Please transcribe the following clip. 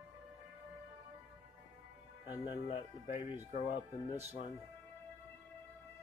And then let the babies grow up in this one.